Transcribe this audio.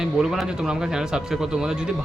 আমি বলবো না যে তোমরা আমাকে চ্যানেল সাবস্ক্রাইব করো, তোমাদের যদি।